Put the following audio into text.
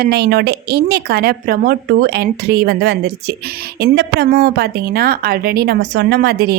9ஓட இன்னைக்கான promo 2 and 3 வந்துருச்சு. இந்த ப்ரமோவை பார்த்தீங்கன்னா ஆல்ரெடி நம்ம சொன்ன மாதிரி.